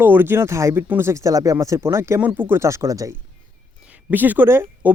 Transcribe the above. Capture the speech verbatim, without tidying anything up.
Original hybrid monosex tilapia মাছের পোনা কেমন পুকুরে চাষ করা যায়? বিশেষ করে।